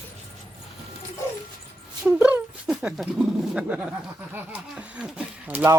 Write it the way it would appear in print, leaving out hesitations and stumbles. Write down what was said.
लावा.